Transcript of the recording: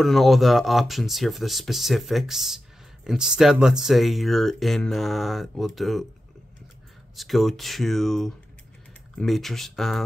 Put in all the options here for the specifics. Instead, let's say you're in, let's go to matrix.